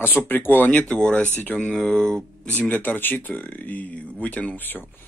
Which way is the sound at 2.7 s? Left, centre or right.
Left.